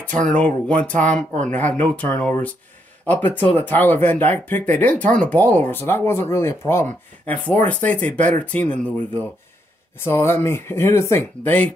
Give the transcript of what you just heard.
Turn it over one time or have no turnovers. Up until the Tyler Van Dyke pick, they didn't turn the ball over, so that wasn't really a problem. And Florida State's a better team than Louisville. So, I mean, here's the thing. They